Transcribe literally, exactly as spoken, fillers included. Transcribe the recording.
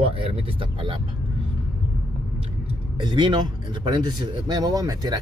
Ermita Iztapalapa. El Divino, entre paréntesis, me voy a meter aquí.